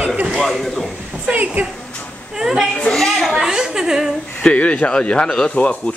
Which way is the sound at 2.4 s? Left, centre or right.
Centre.